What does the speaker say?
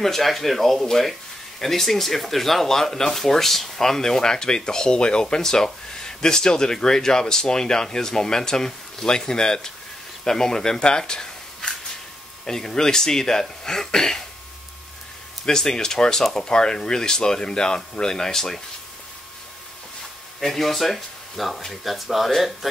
Much activated all the way, and these things, if there's not enough force on them, they won't activate the whole way open. So this still did a great job at slowing down his momentum, lengthening that moment of impact. And you can really see that this thing just tore itself apart and really slowed him down really nicely. Anything you want to say? No, I think that's about it.